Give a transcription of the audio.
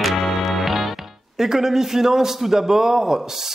Économie finance tout d'abord.